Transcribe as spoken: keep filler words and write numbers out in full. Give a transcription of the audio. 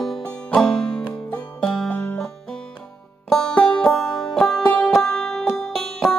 (no speech)